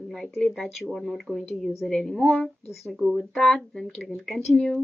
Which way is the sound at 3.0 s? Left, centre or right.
Centre.